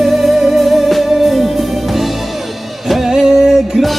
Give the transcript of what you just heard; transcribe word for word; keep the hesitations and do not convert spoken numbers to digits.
È